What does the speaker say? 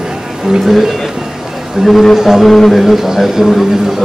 ഇവിടുത്തെ വലിയ വലിയ സ്ഥാപനങ്ങളുടെ എല്ലാം സഹായത്തോടുകൂടി.